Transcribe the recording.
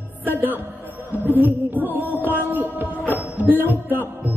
สดับ พอฟัง แล้วกลับ